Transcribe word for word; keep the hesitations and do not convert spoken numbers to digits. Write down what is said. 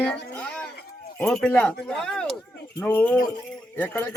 ఓ పిల్ల, నువ్వు ఎక్కడెక్కడ?